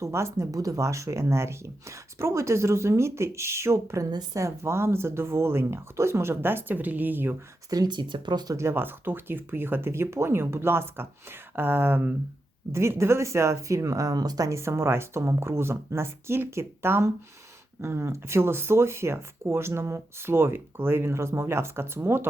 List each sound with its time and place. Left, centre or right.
0.0 s speech: right
0.5 s speech: right
7.7 s speech: right
8.5 s speech: right
12.7 s speech: right